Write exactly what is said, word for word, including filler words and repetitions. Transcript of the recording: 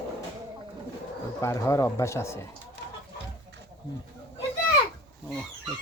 ওর পার হওয়ার অভ্যাস আছে। ও।